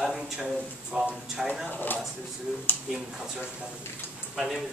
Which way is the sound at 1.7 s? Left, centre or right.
Left.